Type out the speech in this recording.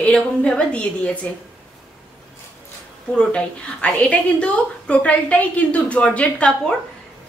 এরকম ভাবে দিয়ে দিয়েছে পুরোটাই। আর এটা কিন্তু টোটালটাই কিন্তু জর্জেট কাপড়।